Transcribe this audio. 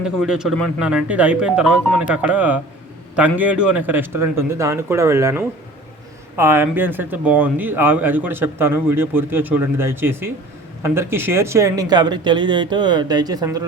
ఎందుకు వీడియో చూడమంటున్నానంటే ఇది అయిపోయిన తర్వాత మనకి అక్కడ తంగేడు అనే ఒక రెస్టారెంట్ ఉంది, దానికి కూడా వెళ్ళాను. ఆ అంబియన్స్ అయితే బాగుంది, అది కూడా చెప్తాను. వీడియో పూర్తిగా చూడండి దయచేసి. అందరికీ షేర్ చేయండి, ఇంకా ఎవరికి తెలియదు అయితే దయచేసి అందరూ.